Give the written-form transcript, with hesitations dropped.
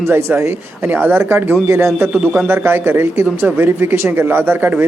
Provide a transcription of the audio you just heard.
जायचं आहे आणि आधार कार्ड घेऊन गेल्यानंतर तो दुकानदार काय करेल की तुमचं व्हेरिफिकेशन करेल, आधार कार्ड.